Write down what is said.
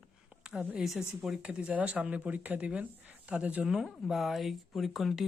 আর HSC পরীক্ষার্থী যারা সামনে পরীক্ষা দিবেন তাদের জন্য, বা এই পরীক্ষণটি।